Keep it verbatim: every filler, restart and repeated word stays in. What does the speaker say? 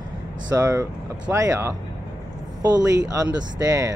So a player fully understands.